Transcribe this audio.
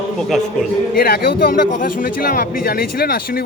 প্রকাশ করলাম। এর আগেও তো আমরা কথা শুনেছিলাম, আপনি জানিয়েছিলেন অশ্বিনী।